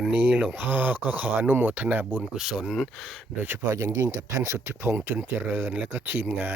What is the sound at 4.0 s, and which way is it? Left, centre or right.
Speech, right.